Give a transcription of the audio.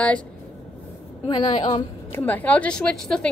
Guys, when I come back, I'll just switch the thing.